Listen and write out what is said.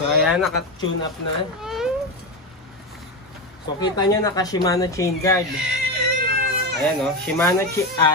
So ayan, naka-tune up na. So kita nyo, naka Shimano chain guard. Ayan o, Shimano.